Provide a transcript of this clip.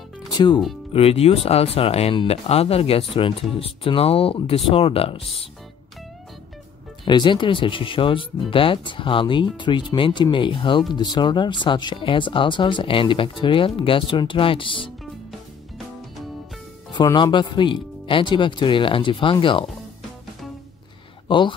2. Reduce ulcer and other gastrointestinal disorders. Recent research shows that honey treatment may help disorders such as ulcers and bacterial gastroenteritis. For number 3, antibacterial antifungal. All